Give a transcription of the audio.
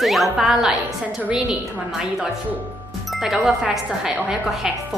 就有巴黎、Santorini 同埋馬爾代夫。第九個 fact 就係我係一個吃貨。